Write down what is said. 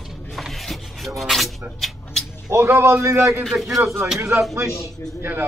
Bana göster. O kaval lidaki de kilosuna 160. Gel abi.